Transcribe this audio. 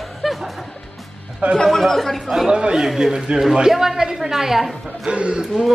Get one of those ready for me. I love how you give it to her. Like, Get one ready for Naya.